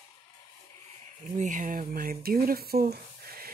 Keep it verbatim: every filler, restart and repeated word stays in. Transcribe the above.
We have my beautiful